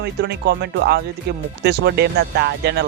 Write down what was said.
મિત્રોની કોમેન્ટો આવતી હતી કે મુક્તેશ્વર ડેમના તાજા અને